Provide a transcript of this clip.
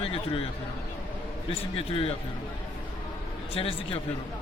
Getiriyor yapıyorum. Resim getiriyor yapıyorum. Çerezlik yapıyorum.